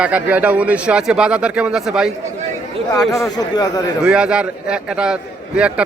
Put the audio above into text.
টাকার এটা 1900। আজকে বাজার দর কেমন যাচ্ছে ভাই? 1800, 2000। 2000। এটা দুই একটা।